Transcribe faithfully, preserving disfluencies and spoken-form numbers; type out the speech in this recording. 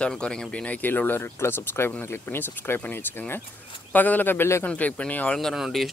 சேனலுக்கு வரீங்க அப்படின்னா கீழே உள்ள red colour subscribe பண்ணி கிளிக் பண்ணி சப்ஸ்கிரைப் பண்ணி வச்சுக்கோங்க. பக்கத்தில் இருக்க bell icon click பண்ணி ஆளுங்கிற நோட்டிஃபிகேஷன்.